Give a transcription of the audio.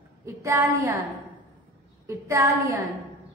Italian, Italian.